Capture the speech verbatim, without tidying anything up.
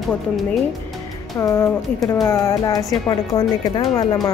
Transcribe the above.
పోతుంది. ఇక్కడ లాస్య పడుకుంది కదా, వాళ్ళ.